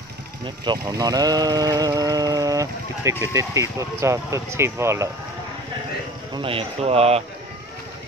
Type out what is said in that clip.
Nyob rau hauv no na, tej kwv tej tij tuaj txog tuaj txhij vog lawm. Hnub no yog tuaj.